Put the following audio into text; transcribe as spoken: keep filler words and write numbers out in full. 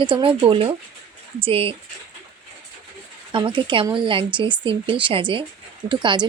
তোমরা বলো যে আমাকে কেমন লাগছে সিম্পল সাজে। একটু কাজল।